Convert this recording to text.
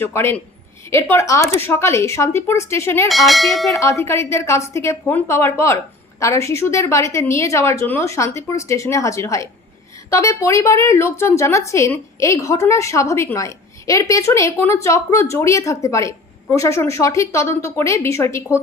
করেন। এরপর আজ সকালে শান্তিপুর স্টেশনের আরপিএফ এর আধিকারিকদের কাছ থেকে ফোন পাওয়ার পর তারা শিশুদের বাড়িতে নিয়ে যাওয়ার জন্য শান্তিপুর স্টেশনে হাজির হয়। তবে পরিবারের লোকজন জানাচ্ছেন, এই ঘটনা স্বাভাবিক নয়, এর পেছনে কোনো চক্র জড়িয়ে থাকতে পারে। প্রশাসন সঠিক তদন্ত করে বিষয়টি।